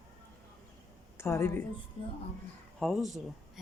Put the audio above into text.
Tarihi bir Havuzlu abla. Havuzdu bu.